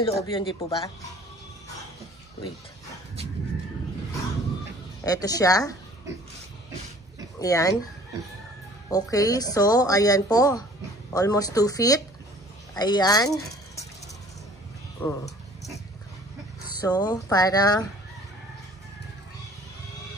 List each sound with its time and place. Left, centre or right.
0.0 s a woman's voice: centre
5.0 s a woman's voice: centre
7.3 s speech: centre
8.9 s a woman's voice: centre
15.0 s a woman's voice: centre
16.8 s a woman's voice: centre